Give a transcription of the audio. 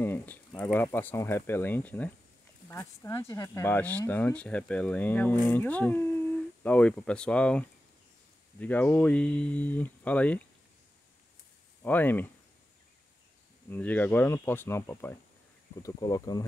Agora vai passar um repelente, né? Bastante repelente. Bastante repelente. Dá oi pro pessoal. Diga oi. Fala aí. Ó, M. Não diga agora eu não posso não, papai. Eu tô colocando.